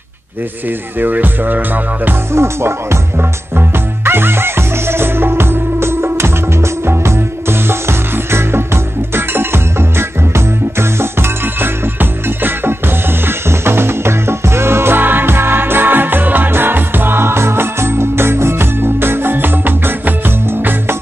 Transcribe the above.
This is the return of the Super.